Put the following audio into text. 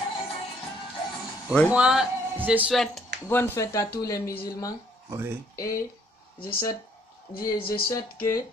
Oui. Moi, je souhaite bonne fête à tous les musulmans. Oui. Et je souhaite que